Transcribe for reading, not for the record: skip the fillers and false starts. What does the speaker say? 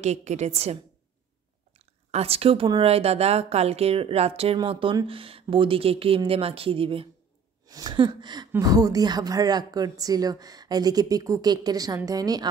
Cake কেটেছে। আজকেও পুনরায় দাদা কালকের রাত্রের মতন বৌদিকে ক্রিম দিয়ে মাখিয়ে দিবে। বৌদি আবার রাগ করছিল। এদিকে পিকু কেক কেটে শান্তি হয়নি।